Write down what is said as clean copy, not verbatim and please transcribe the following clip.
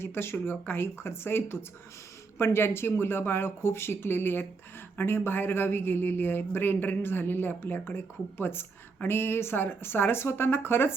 तर शुल्क काही खर्च येतोच. पण ज्यांची मुलं बाळं खूप शिकलेली आहेत आणि बाहेरगावी गेलेली आहेत, ब्रेन ड्रेन झालेले आपल्याकडे खूपच आणि सारस्वतांना खरंच.